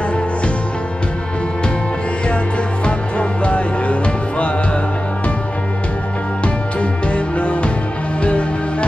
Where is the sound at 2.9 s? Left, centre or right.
Left.